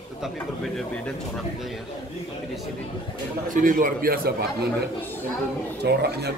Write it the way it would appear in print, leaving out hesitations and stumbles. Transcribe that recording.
Tetapi berbeda-beda coraknya ya. Tapi di sini Sini luar biasa Pak Nanda. Coraknya.